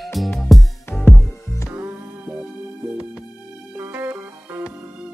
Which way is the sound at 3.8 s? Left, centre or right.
Right.